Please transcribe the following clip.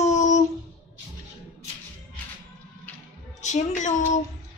Chimblu.